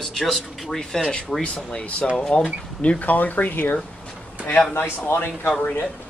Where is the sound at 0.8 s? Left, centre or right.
Centre.